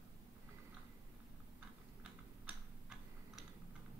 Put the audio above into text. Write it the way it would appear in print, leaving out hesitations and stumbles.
(no speech)